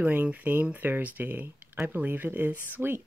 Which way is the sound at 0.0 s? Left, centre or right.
Right.